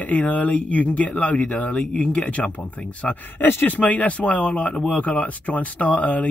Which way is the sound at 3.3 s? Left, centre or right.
Left.